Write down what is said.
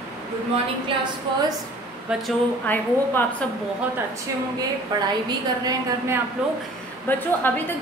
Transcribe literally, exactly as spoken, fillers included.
Good morning class first. बच्चों, I hope आप सब बहुत अच्छे होंगे, पढ़ाई भी कर रहे हैं घर में आप लोग। बच्चों, अभी तक।